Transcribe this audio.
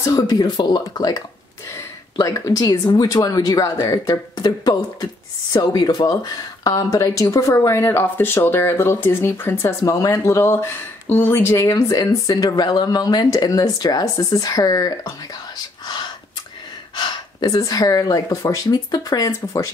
So a beautiful look. Like, geez, which one would you rather? They're both so beautiful. But I do prefer wearing it off the shoulder. Little Disney princess moment, little Lily James and Cinderella moment in this dress. This is her, oh my gosh. This is her, like, before she meets the prince, before she